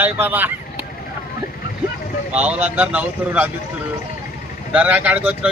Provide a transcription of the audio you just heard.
బాబా మా వాళ్ళందరూ నవ్వుతురు, నవ్విస్తురు. దర్గా కాడికి వచ్చిన.